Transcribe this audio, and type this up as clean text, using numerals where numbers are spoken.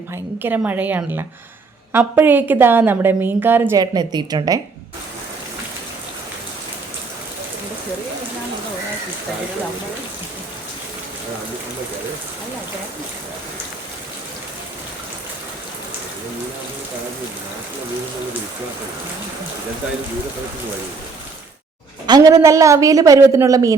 ഭയങ്കര മഴയാണല്ലോ. അപ്പോഴേക്ക് ഇതാ നമ്മുടെ മീൻകാരൻ ചേട്ടൻ എത്തിയിട്ടുണ്ടേ. ചെറിയ മീനാണ് ഇവിടെ ഒരാൾക്ക് ഇഷ്ടം. അല്ല, ചേട്ടൻ. പിന്നെ മീനാകുമ്പോൾ കാര്യമില്ല, നാട്ടിലെ മീനെന്നുള്ളൊരു വിശ്വാസമാണ്. ഇതെന്തായാലും ദൂരെ സ്ഥലത്തുനിന്ന് വരില്ല. അങ്ങനെ നല്ല അവിയൽ പരുവത്തിനുള്ള മീൻ.